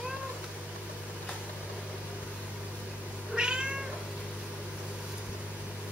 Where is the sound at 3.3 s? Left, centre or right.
Centre.